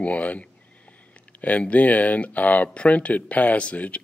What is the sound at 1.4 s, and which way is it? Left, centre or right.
Speech, left.